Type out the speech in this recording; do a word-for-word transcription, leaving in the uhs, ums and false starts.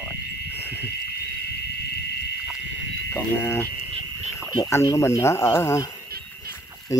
Còn à, một anh của mình nữa ở.